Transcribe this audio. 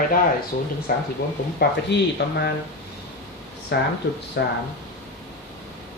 ได้0ถึง30โวลต์ผมปรับไปที่ประมาณ 3.3